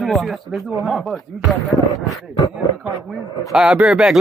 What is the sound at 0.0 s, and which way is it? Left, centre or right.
Speech, centre.